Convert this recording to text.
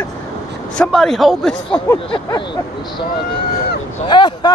Somebody hold this phone.